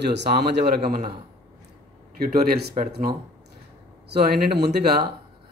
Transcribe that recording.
Samajavaragamana tutorials పెడుతున్నాం. So ఏంటంటే ముందుగా